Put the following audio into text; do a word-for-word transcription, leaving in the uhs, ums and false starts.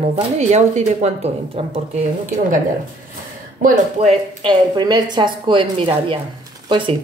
¿Vale? Y ya os diré cuánto entran, porque no quiero engañaros. Bueno, pues el primer chasco en Miravia. Pues sí.